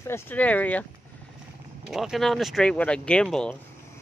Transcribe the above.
Infested area. Walking on the street with a gimbal.